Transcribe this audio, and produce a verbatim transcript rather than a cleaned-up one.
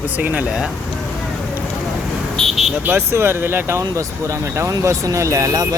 Signal. இந்த bus வருதுல்ல, town bus பூராமே, டவுன் பஸ்ஸுன்னு இல்லை, எல்லா.